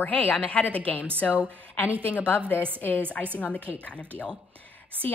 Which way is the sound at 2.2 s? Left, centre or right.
Left.